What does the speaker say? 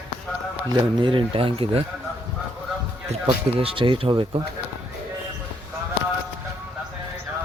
ಇಲ್ಲಿ ಒಂದು ನೀರಿನ ಟ್ಯಾಂಕ್ ಇದೆ. ಇದ್ರ ಪಕ್ಕದಲ್ಲಿ ಸ್ಟ್ರೈಟ್ ಹೋಗಬೇಕು.